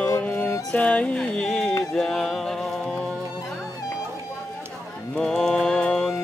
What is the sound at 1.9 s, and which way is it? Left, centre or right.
Music, centre.